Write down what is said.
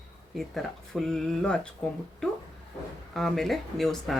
ಈ ಥರ ಫುಲ್ಲು ಹಚ್ಕೊಂಬಿಟ್ಟು ಆಮೇಲೆ ನೀವು ಸ್ನಾನ.